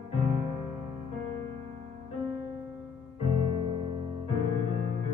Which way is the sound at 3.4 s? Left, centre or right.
Centre.